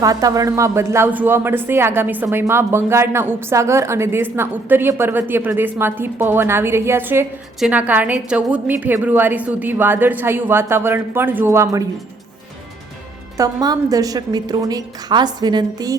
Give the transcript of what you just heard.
વાતાવરણમાં બદલાવ જોવા મળશે. આગામી સમયમાં બંગાળના ઉપસાગર અને દેશના ઉત્તરીય પર્વતીય પ્રદેશમાંથી પવન આવી રહ્યા છે, જેના કારણે 14મી ફેબ્રુઆરી સુધી વાદળછાયું વાતાવરણ પણ જોવા મળ્યું. તમામ દર્શક મિત્રોને ખાસ વિનંતી.